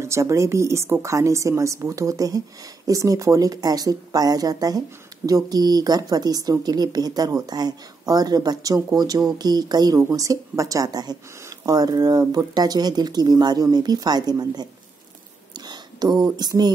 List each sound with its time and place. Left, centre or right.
0.0 s speech: right
10.0 s speech: right
15.5 s a sound: right
16.3 s speech: right